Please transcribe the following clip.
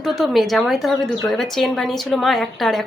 দুটো তো মেয়ে, জামাই তো হবে দুটো। এবার চেন বানিয়েছিল মা একটা, আর।